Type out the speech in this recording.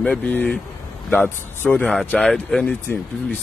Maybe that sold her child, anything, please.